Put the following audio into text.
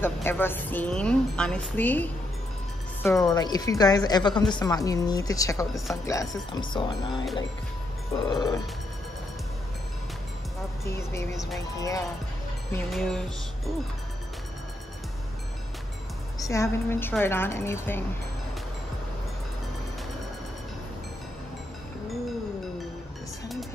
I've ever seen, honestly. So like if you guys ever come to St. Martin, you need to check out the sunglasses. I'm so annoyed, like, love these babies right here. Miu Miu's. Ooh. See, I haven't even tried on anything. Ooh, this.